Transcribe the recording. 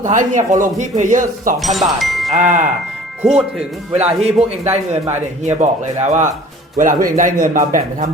ท้ายเฮียขอลงที่ player 2,000 บาท พูดถึงเวลาที่พวกเองได้เงินมาเนี่ยเฮียบอกเลยนะว่า เวลาพวกเองได้เงินมาแบ่งไปทำ